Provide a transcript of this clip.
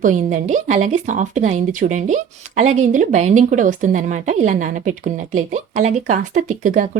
పోయిందండి. అలాగే సాఫ్ట్గా అయింది చూడండి. అలాగే ఇందులో బైండింగ్ కూడా వస్తుందన్నమాట ఇలా నానబెట్టుకున్నట్లయితే. అలాగే కాస్త థిక్గా కూడా.